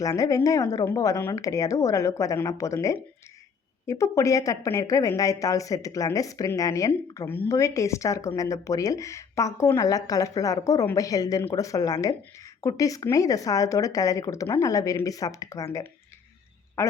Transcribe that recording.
வெங்காயம் வந்து ரொம்ப வதங்கணும்னு கிடையாது, ஓரளவுக்கு வதங்கினா போதுங்க. இப்போ பொடியாக கட் பண்ணியிருக்கிற வெங்காயத்தாள் சேர்த்துக்கலாங்க. ஸ்ப்ரிங் ஆனியன் ரொம்பவே டேஸ்ட்டாக இருக்குங்க இந்த பொரியல். பார்க்கவும் நல்லா கலர்ஃபுல்லாக இருக்கும், ரொம்ப ஹெல்த்துன்னு கூட சொல்லாங்க. குட்டீஸ்க்குமே இதை சாதத்தோடு கிளறி கொடுத்தோம்னா நல்லா விரும்பி சாப்பிட்டுக்குவாங்க.